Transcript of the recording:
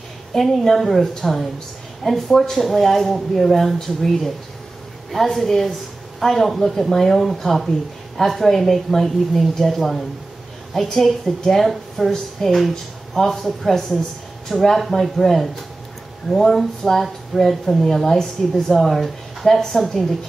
Any number of times, and fortunately I won't be around to read it. As it is, I don't look at my own copy after I make my evening deadline. I take the damp first page off the presses to wrap my bread. Warm, flat bread from the Alaisky Bazaar, that's something to